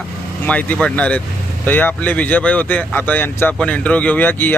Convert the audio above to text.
माहिती पडणार आहेत. तर हे आपले विजयभाई होते. आता यांचा आपण इंटरव्ह्यू घेऊया की.